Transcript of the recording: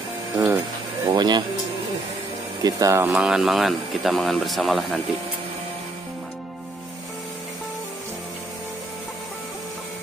Pokoknya kita mangan-mangan, kita mangan bersamalah nanti.